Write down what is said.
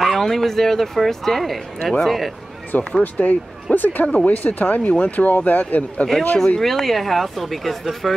I only was there the first day. That's it. So first day, was it kind of a waste of time? You went through all that and eventually... It was really a hassle because the first